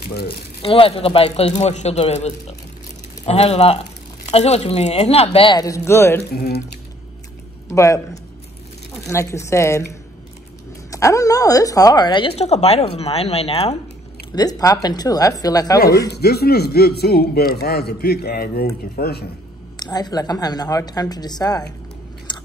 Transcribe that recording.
But Oh, I took a bite because it's more sugar. It has a lot. I see what you mean. It's not bad. It's good. But like you said, I don't know. It's hard. I just took a bite of mine right now. This popping too. I feel like I was. No, this one is good too. But if I had to pick, I'd go with the first one. I feel like I'm having a hard time to decide.